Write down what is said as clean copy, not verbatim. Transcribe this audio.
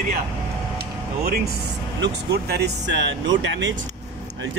Area. The O-rings looks good. There is no damage. I'll